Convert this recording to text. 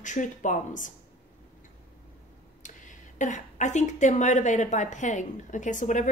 Truth bombs. And I think they're motivated by pain. Okay, so whatever